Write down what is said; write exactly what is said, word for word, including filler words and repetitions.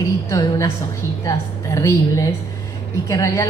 Escrito en unas hojitas terribles y que en realidad.